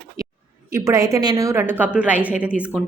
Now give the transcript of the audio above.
ఇప్పుడైతే నేను 2 కప్పులు రైస్ అయితే తీసుకుంటున్నాను.